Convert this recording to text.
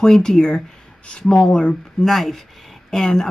pointier, smaller knife. And